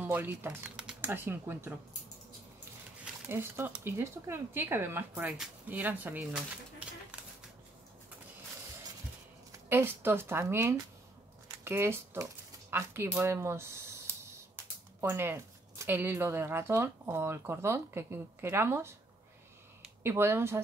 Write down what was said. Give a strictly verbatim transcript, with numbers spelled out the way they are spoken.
Bolitas. Así encuentro. Esto, y de esto creo que tiene que haber más por ahí. Irán saliendo. Estos también, que esto aquí podemos poner el hilo de ratón o el cordón que queramos y podemos hacer.